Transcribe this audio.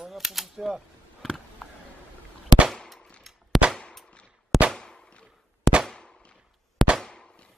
Позиция.